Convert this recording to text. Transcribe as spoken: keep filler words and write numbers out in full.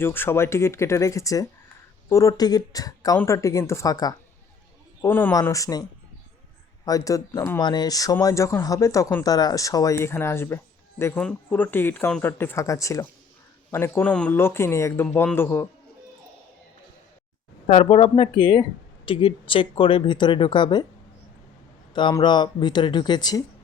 সবাই টিকিট কেটে রেখেছে। পুরো টিকিট কাউন্টারটি কিন্তু ফাঁকা, কোনো মানুষ নেই। হয়তো মানে সময় যখন হবে তখন তারা সবাই এখানে আসবে। দেখুন, পুরো টিকিট কাউন্টারটি ফাঁকা ছিল, মানে কোনো লোকই নেই, একদম বন্ধ। তারপর আপনাকে টিকিট চেক করে ভিতরে ঢোকাবে। তো আমরা ভিতরে ঢুকেছি।